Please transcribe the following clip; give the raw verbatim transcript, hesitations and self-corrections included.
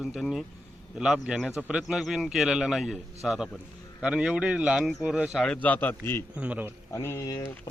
त्यांनी लाभ घेण्याचा प्रयत्न पण केलेला नाही आहे साधा पण, कारण एवढी लहान पोरं शाळेत जातात ही बरोबर. आणि.